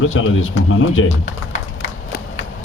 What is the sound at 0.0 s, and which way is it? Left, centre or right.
Speech, left.